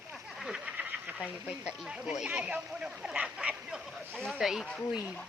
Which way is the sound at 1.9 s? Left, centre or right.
Centre.